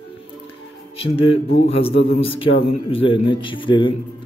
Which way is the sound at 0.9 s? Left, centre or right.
Left.